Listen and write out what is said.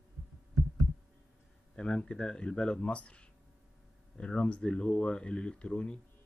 تمام كده. البلد مصر، الرمز اللي هو الإلكتروني.